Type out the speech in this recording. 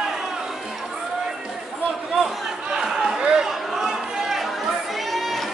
Come on, come on.